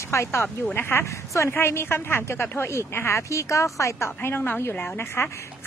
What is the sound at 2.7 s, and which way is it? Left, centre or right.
Speech, left.